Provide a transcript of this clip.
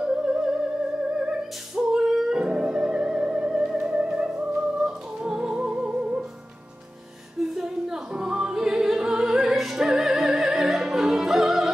Voll Liebe auch, wenn alle Sterne.